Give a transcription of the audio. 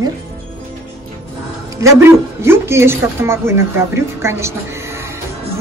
Для брюк. Юбки я еще как-то могу иногда, а брюки, конечно.